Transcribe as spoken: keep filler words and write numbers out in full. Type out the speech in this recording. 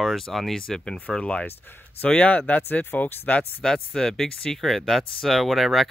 On these that have been fertilized. So yeah, that's it, folks. That's that's the big secret. That's uh, what I recommend.